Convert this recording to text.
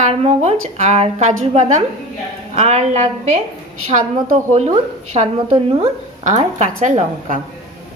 চারমগজ আর কাজু বাদাম, আর লাগবে স্বাদ মতো হলুদ, স্বাদ মতো নুন আর কাঁচা লঙ্কা।